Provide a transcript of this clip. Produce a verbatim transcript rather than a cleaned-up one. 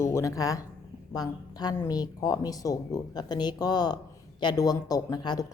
ดูนะคะ บางท่านมีเคราะห์มีโศกอยู่ครับตอนนี้ก็จะดวงตกนะคะทุก